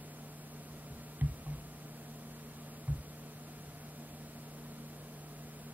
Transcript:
(no speech)